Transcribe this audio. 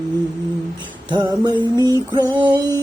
ถ้าไม่มีใคร